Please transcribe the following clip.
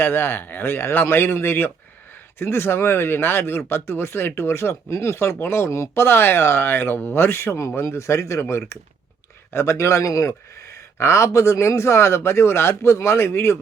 எனக்கு எல்லா மயிரும் தெரியும். சிந்து சமவெளி நாகரிகத்துக்கு ஒரு 10 வருஷம் 8 வருஷம், இன்னும் சொல்ல போனால் ஒரு 30,000 வருஷம் வந்து சரித்திரம் இருக்குது. அதை பற்றிலாம் நீங்கள் 40 நிமிஷம் அதை பற்றி ஒரு அற்புதமான வீடியோ.